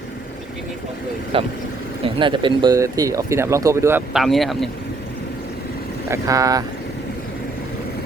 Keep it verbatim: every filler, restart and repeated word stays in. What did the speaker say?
เมื่อกี้มีสองเบอร์ ครับเนี่ยน่าจะเป็นเบอร์ที่ออฟฟิศนะครับลองโทรไปดูครับตามนี้นะครับนี่ ราคา